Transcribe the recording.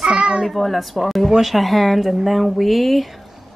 Some olive oil as well. We wash our hands and then we.